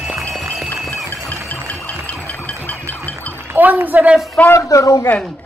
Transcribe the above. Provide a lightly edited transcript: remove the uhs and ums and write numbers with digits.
Unsere Forderungen.